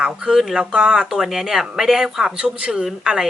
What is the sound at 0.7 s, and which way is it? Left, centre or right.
Speech, centre.